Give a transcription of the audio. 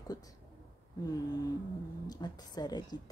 አትሳደጂ።